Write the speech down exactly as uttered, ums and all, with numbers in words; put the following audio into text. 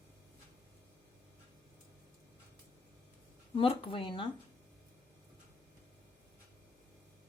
Морквина.